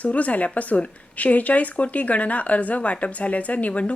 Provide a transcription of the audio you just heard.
सुरू झाल्यापासून 46 कोटी गणना अर्ज वाटप झाल्याचं निवडणूक.